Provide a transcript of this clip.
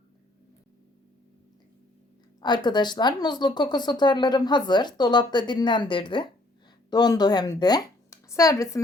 Arkadaşlar, muzlu kokosotarlarım hazır. Dolapta dinlendirdi. Dondu hem de. Servisimi